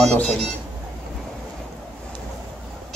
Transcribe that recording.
Saidi.